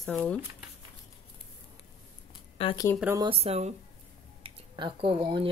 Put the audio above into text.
Aqui em promoção, a colônia.